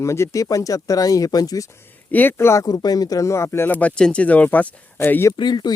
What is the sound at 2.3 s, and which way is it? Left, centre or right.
Speech, left.